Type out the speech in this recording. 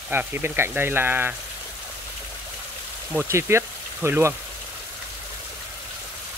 Phía bên cạnh đây là một chi tiết thổi luồng.